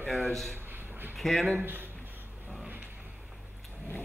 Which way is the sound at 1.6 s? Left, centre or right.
Right.